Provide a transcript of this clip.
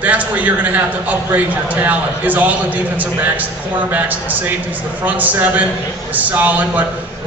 That's where you're going to have to upgrade your talent, is all the defensive backs, the cornerbacks, and the safeties. The front seven is solid, but